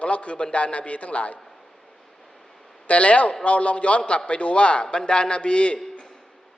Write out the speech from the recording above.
อัลลอฮ์คือบรรดานาบีทั้งหลาย แต่แล้วเราลองย้อนกลับไปดูว่าบรรดานาบี